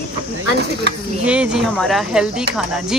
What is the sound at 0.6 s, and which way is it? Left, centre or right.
Speech, right.